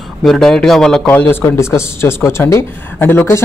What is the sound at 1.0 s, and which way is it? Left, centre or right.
Speech, left.